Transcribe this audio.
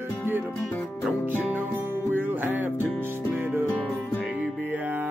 Get up. Don't you know we'll have to split up? Maybe I.